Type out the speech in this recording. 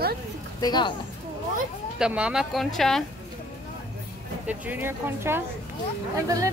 They got the mama concha, the junior concha, and the little.